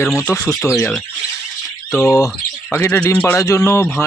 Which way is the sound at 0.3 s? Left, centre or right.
Left.